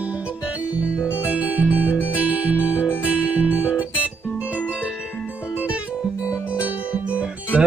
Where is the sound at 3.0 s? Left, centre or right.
Right.